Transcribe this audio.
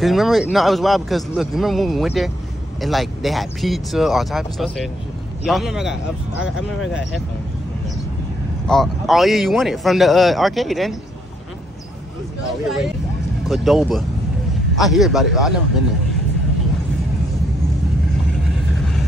Cause remember, no, it was wild because look, remember when we went there and like they had pizza, all type of stuff. Yeah, I remember I got headphones from there. Oh yeah, you want it from the arcade, ain't it? Oh, yeah, wait. Qdoba. I hear about it, but I never been there.